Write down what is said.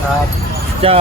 ครับ